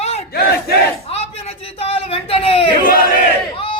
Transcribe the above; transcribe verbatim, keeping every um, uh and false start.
ఆపిన జీతాలు వెంటనే.